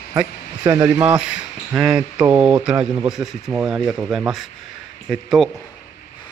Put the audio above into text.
はい、お世話になります。トライジのボスです。いつも応援ありがとうございます。